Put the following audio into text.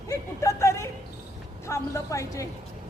हे कुठंतरी थांबलं पाहिजे.